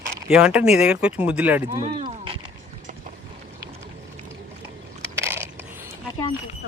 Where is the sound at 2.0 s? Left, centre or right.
Right.